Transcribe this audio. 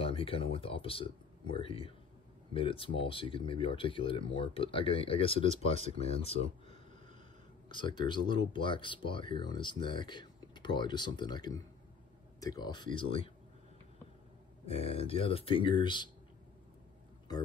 He kind of went the opposite, where he made it small so you could maybe articulate it more. But I guess it is Plastikman, so looks like there's a little black spot here on his neck. It's probably just something I can take off easily. And yeah, the fingers are